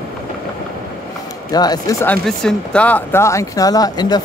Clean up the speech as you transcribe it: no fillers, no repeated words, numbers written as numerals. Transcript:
Ja, es ist ein bisschen da ein Knaller in der